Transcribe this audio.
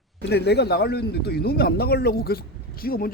근데 내가 나가려 했는데 또 이놈이 안 나가려고 계속 지가 먼저.